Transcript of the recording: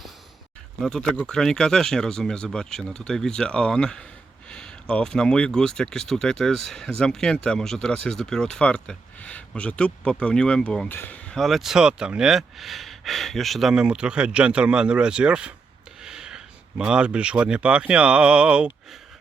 No tu tego kranika też nie rozumiem, zobaczcie. No tutaj widzę on, off. Na mój gust, jak jest tutaj, to jest zamknięte, a może teraz jest dopiero otwarte. Może tu popełniłem błąd. Ale co tam, nie? Jeszcze damy mu trochę Gentleman Reserve. Masz, będziesz ładnie pachniał.